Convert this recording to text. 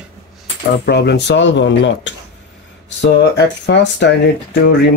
Our problem solved or not. So at first I need to remove